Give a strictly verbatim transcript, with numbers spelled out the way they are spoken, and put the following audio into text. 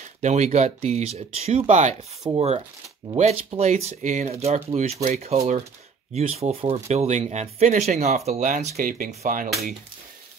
Then we got these two by four wedge plates in a dark bluish gray color, useful for building and finishing off the landscaping finally.